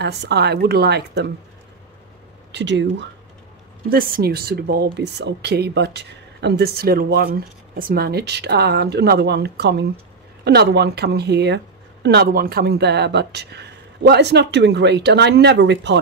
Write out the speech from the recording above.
as I would like them to do. This new pseudobulb is okay, but and this little one has managed, and another one coming here, another one coming there, but well, it's not doing great, and I never repot.